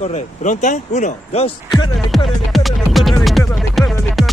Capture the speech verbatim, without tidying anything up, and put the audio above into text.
Corre. Pronta? Uno, dos. Córrele, córrele, córrele, córrele, córrele, córrele, córrele.